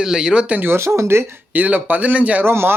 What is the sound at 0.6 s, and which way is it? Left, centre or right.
Speech, right.